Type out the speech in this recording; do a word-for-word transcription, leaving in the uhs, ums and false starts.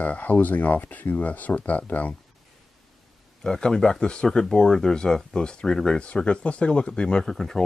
uh, housing off to uh, sort that down. Uh, coming back to the circuit board, there's uh, those three integrated circuits. Let's take a look at the microcontroller.